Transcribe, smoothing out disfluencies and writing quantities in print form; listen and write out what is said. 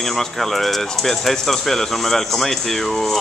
Eller man ska kalla det, test av spelare som är välkomna hit och.